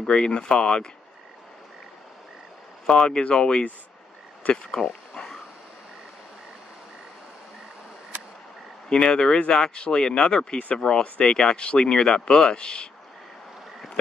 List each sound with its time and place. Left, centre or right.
0.0 s speech: left
3.1 s speech: left
4.4 s speech: left
8.8 s speech: left